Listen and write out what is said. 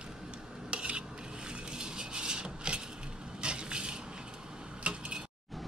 (no speech)